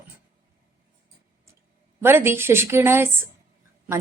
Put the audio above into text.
ವರದಿ ಶಶಿಕಿರಣ ಎಸ್.